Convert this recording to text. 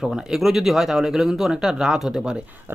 পরগনা, এগুলো যদি হয় তাহলে এগুলো কিন্তু অনেকটা রাত হতে পারে।